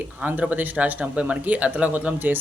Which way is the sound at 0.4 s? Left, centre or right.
Right.